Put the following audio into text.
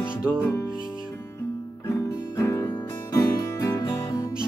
Dość.